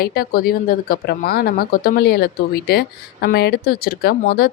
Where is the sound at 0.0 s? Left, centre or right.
Left.